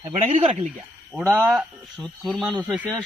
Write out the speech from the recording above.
হ্যাঁ, বেড়াগিরি করে খেলি গিয়া। ওরা সুদখোর মানুষ হয়েছে।